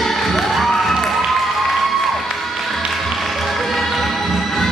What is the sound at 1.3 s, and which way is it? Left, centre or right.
Music, centre.